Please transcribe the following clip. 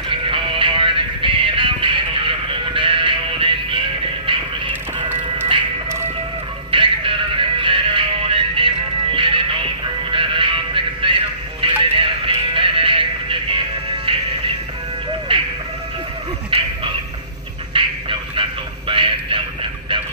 Hard and spin out with it, hold down and get it. Take it to the left now and dip with it, don't throw down. Take a sip with it and lean back, put your hips in it. That was not so bad. That was.